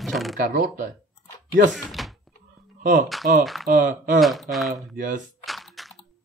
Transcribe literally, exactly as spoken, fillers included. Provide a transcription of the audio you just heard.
Trồng cà rốt rồi. Yes. Uh, uh, uh, uh, uh, yes.